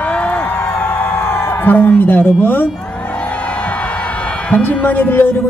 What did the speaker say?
사랑합니다, 여러분. 당신만이 들려드리고.